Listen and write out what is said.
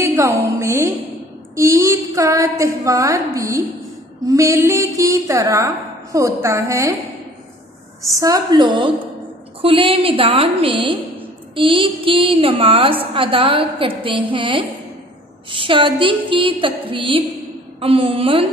गांव में ईद का त्यौहार भी मेले की तरह होता है। सब लोग खुले मैदान में ईद की नमाज अदा करते हैं। शादी की तकरीब अमूमन।